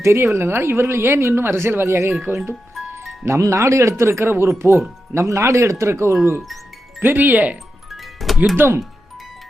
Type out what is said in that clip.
தெரியவில்லை என்றால் இவர்கள் ஏன் இன்னும் அரசியல்வாதியாக இருக்க வேண்டும்? நம் நாடு எடுத்திருக்கிற ஒரு போர், நம் நாடு எடுத்திருக்கிற ஒரு பெரிய யுத்தம்.